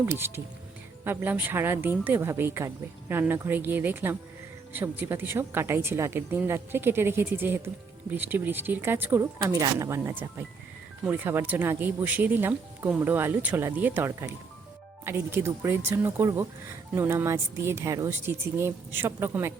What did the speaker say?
বৃষ্টি। ভাবলাম সারা দিন তো এভাবেই কাটবে। রান্নাঘরে গিয়ে দেখলাম সবজিপাতি সব কাটাই ছিল, আগের দিন রাত্রে কেটে রেখেছি যেহেতু। বৃষ্টি বৃষ্টির কাজ করুক, আমি রান্না বান্না চাপাই। মুড়ি খাবার জন্য আগেই বসিয়ে দিলাম কুমড়ো আলু ছোলা দিয়ে তরকারি। আর এদিকে দুপুরের জন্য করব নোনা মাছ দিয়ে ঢ্যাঁড়স, চিচিঙে সব রকম।